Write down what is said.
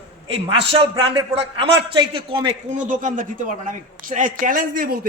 এই মার্শাল ব্র্যান্ডের প্রোডাক্ট আমার চাইতে কমে কোনো দোকানদার দিতে পারবে না, আমি চ্যালেঞ্জ দিয়ে বলতে।